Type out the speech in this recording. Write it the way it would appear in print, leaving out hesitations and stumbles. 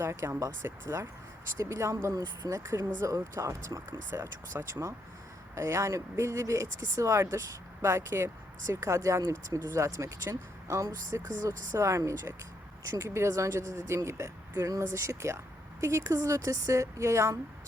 Derken bahsettiler. İşte bir lambanın üstüne kırmızı örtü artmak mesela çok saçma. Yani belli bir etkisi vardır. Belki sirkadyen ritmi düzeltmek için ama bu size kızılötesi vermeyecek. Çünkü biraz önce de dediğim gibi görünmez ışık ya. Peki kızılötesi yayan